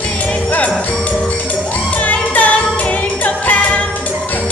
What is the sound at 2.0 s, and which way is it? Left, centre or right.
Music, left.